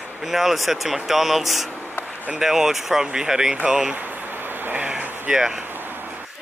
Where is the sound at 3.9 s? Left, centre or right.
Right.